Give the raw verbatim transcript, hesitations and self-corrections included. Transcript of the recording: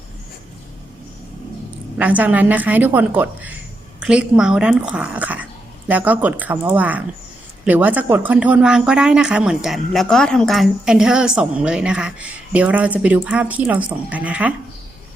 หลังจากนั้นนะคะให้ทุกคนกด คลิกเมาส์ด้านขวาค่ะ แล้วก็กดคำว่าวาง หรือว่าจะกด Ctrl วางก็ได้นะคะเหมือนกัน แล้วก็ทำการ Enter ส่งเลยนะคะ เดี๋ยวเราจะไปดูภาพที่เราส่งกันนะคะ